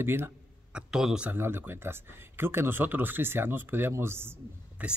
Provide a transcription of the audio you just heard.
Bien a todos al final de cuentas. Creo que nosotros los cristianos podríamos decir